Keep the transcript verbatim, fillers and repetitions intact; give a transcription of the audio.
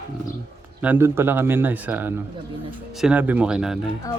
Mm. Nandun pala kami, Nay, sa ano. Gabi na, sir. Sinabi mo kay nanay.